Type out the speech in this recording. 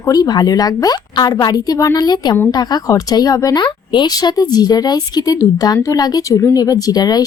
করি ভালো লাগবে। আর বাড়িতে বানালে তেমন টাকা খরচাই হবে না। এর সাথে জিরা রাইস খেতে দুর্দান্ত লাগে। চলুন এবার জিরা রাইস।